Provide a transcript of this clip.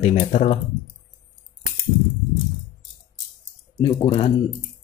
lah. Ini ukuran.